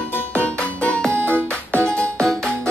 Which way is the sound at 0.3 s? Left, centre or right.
Left.